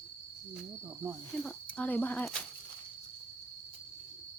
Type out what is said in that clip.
ดอกน้อย เห็นบ่เอาอะไรบ้างไอ้